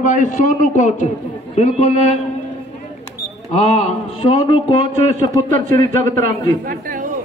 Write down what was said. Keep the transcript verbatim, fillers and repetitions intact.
भाई सोनू कोच, बिल्कुल हाँ, सोनू कोच सुपुत्र श्री जगत राम जी।